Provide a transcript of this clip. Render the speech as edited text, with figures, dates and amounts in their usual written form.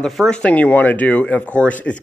The first thing you want to do, of course, is